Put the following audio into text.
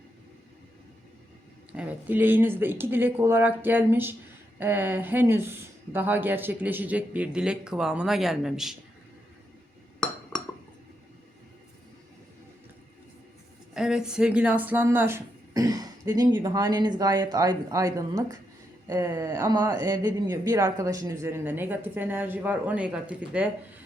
Evet, dileğiniz de iki dilek olarak gelmiş. Henüz daha gerçekleşecek bir dilek kıvamına gelmemiş. Evet sevgili aslanlar, dediğim gibi haneniz gayet aydınlık. Ama dediğim gibi bir arkadaşın üzerinde negatif enerji var. O negatifi de